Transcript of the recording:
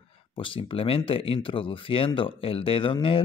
Pues simplemente introduciendo el dedo en él.